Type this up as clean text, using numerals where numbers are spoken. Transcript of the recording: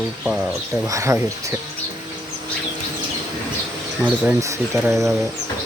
ಸ್ವಲ್ಪ ಹೊಟ್ಟೆ ಭಾರ ಆಗುತ್ತೆ. ನೋಡಿ ಫ್ರೆಂಡ್ಸ್, ಈ ಥರ ಇದ್ದಾವೆ.